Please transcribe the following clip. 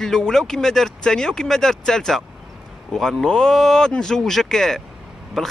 الأولى وكما دارت الثانية وكما دارت الثالثة، وغنوض نزوجك.